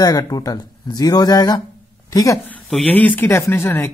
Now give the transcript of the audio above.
जाएगा, total zero हो जाएगा। ठीक है, तो यही इसकी डेफिनेशन है।